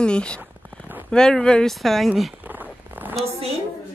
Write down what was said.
Very, very tiny. No sin.